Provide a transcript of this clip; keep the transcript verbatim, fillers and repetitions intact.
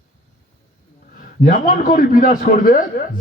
এমন করে বিনাশ করবে।